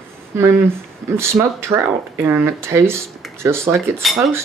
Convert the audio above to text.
I mean, it's smoked trout, and it tastes just like it's supposed